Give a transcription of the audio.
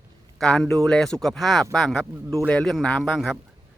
การดูแลสุขภาพบ้างครับ ดูแลเรื่องน้ำบ้างครับ